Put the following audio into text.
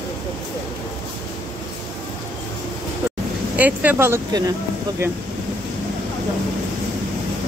Et ve balık günü bugün.